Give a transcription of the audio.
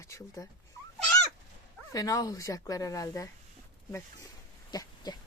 Açıldı. Fena olacaklar herhalde. Bak. Gel gel.